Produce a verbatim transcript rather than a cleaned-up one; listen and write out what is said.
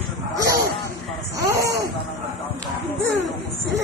Para sa mga nagdaang bagyo sa Ilocos.